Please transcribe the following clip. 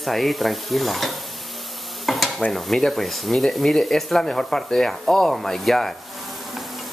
Ahí, tranquila. Bueno, mire pues, mire, mire, esta es la mejor parte, vea. Oh my God.